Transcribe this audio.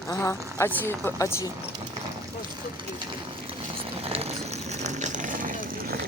Ага. А ці? По 130. 130.